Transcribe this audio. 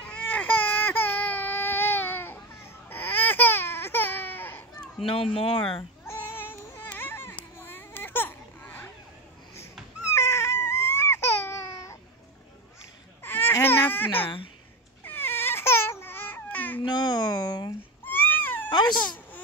No more. Enough na. No. Oh.